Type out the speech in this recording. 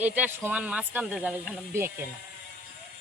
এটা সমান মাঝখান দিয়ে যাবে, যেন বেঁকে না।